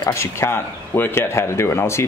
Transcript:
I actually can't work out how to do it. And I was here